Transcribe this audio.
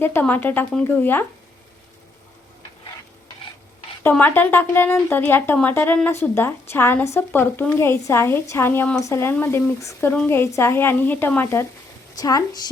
टमाटर टाकून घेऊया. टमाटर टाकल्यानंतर या टमाटरांना सुद्धा छान असं परतून घ्यायचं आहे. छान या मसाल्यांमध्ये मिक्स करून घ्यायचं आहे आणि हे टमाटर छान.